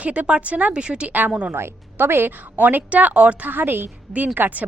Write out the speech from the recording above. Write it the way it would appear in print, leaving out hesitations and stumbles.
খেতে পারছে না বিষয়টি এমনও নয়, তবে অনেকটা অর্থাহারেই দিন কাটছে।